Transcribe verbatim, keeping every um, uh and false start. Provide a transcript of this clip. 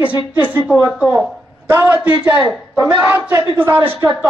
किसी तीसरी कुव्वत को दावत दी जाए। तो मैं आपसे भी गुजारिश करता।